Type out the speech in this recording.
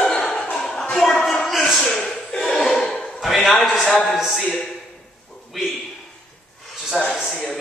Abort the mission! I mean, I just happened to see it. We just happened to see it.